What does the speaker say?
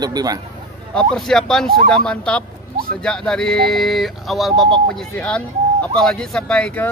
Untuk Bima. Persiapan sudah mantap sejak dari awal babak penyisihan, apalagi sampai ke